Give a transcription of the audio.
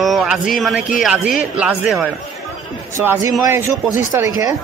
আজি মানে কি, আজি লাষ্ট ডে হয়। চ' আজি মই আহিছোঁ 25 তাৰিখে।